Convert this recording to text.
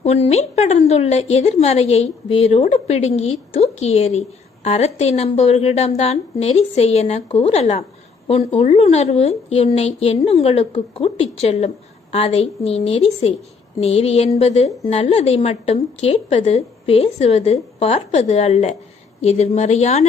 உன்மேல் படர்ந்துள்ள எதிர்மறையை வேரோடு பிடுங்கி தூக்கி எறி. அறத்தை நம்புவர்களிடம்தான் நெறி செய்யென கூறலாம். உன் உள்ளுணர்வு உன்னை எண்ணங்களுக்கு கூட்டிச் செல்லும். அதை நீ நெறி செய். நீதி என்பது நல்லதை மட்டும் கேட்பது, பேசுவது, பார்ப்பது அல்ல. எதிர்மறையான